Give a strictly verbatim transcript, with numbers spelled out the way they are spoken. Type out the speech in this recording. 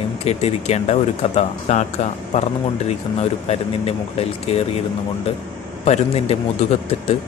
കേട്ടിരിക്കേണ്ട ഒരു കഥ. കാക്ക പറന്നുകൊണ്ടിരിക്കുന്ന ഒരു പരുന്തിന്റെ മുകളിൽ കയറിയിരുന്നു കൊണ്ട് പരുന്തിന്റെ മുതുകത്തിട്ട്.